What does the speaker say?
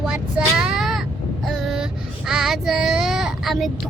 आज आम्ही.